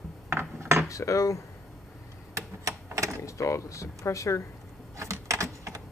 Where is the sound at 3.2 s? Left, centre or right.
Left.